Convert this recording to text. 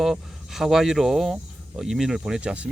하와이로 이민을 보냈지 않습니까?